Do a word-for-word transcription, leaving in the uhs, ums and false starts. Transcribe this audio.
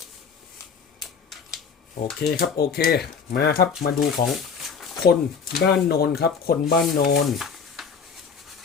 โอเคครับโอเคมาครับมาดูของ คนบ้านโนนครับ คนบ้านโนน